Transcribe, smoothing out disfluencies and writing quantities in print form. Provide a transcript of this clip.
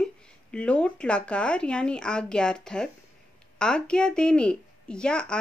लोट लकार यानी आज्ञार्थक, आज्ञा देने या।